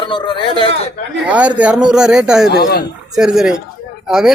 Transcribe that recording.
1200 ரூபா ரேட் ஆகுது. சரி சரி.